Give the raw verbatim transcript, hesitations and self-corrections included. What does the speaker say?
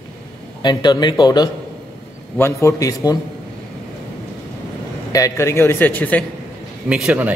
And turmeric powder one four teaspoon add करेंगे और इसे अच्छे से मिक्सचर बनाएंगे।